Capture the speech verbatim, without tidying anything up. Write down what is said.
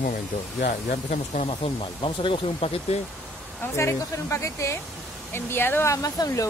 Un momento, ya, ya empezamos con Amazon mal. Vamos a recoger un paquete. Eh, Vamos a recoger un paquete enviado a Amazon.